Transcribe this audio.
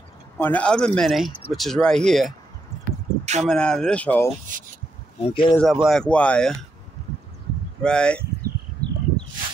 On the other mini, which is right here, coming out of this hole, okay, there's our black wire, right?